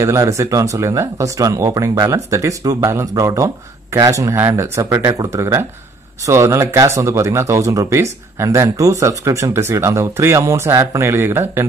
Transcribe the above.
எதெல்லாம் ரிசிப்ட் சொல்லியிருந்தேன். First one opening balance, that is to balance brought down, cash in hand செப்பரேட்டாக கொடுத்துருக்கிறேன். So அதனால கேஷ் வந்து பார்த்தீங்கன்னா 1000 rupees and then to subscription receipt, அந்த three amounts add பண்ணி எழுதிக்கிறேன். 10.